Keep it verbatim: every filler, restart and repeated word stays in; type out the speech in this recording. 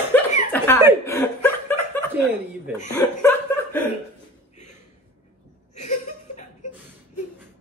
Dad. Can't even.